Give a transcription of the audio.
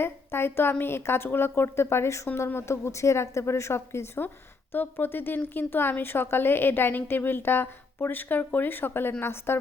তাই তো আমি এই কাজগুলো করতে পারি, সুন্দর মতো গুছিয়ে রাখতে পারি সব কিছু। তো প্রতিদিন কিন্তু আমি সকালে এই ডাইনিং টেবিলটা পরিষ্কার করি সকালের নাস্তার।